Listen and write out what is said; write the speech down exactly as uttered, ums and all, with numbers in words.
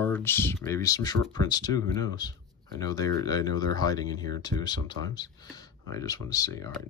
Maybe some short prints too. Who knows? I know they're I know they're hiding in here too sometimes. I just want to see. All right.